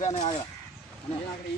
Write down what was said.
ఆగరా.